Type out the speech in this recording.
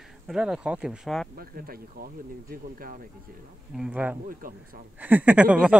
Rất là khó kiểm soát. Bác cái trạch thì khó hơn nhưng riêng con cao này thì dễ lắm. Vâng. Mỗi cổng là xong. Vâng.